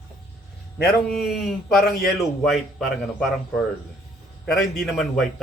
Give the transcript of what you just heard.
Merong parang yellow white, parang ano, parang pearl. Pero hindi naman white.